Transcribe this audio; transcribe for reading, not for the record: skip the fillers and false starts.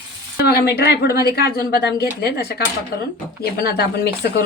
बघा, मी ड्रायफ्रूटमध्ये काजू आणि बदाम घेतलेत अशा कापा करून. हे पण आता आपण मिक्स करून.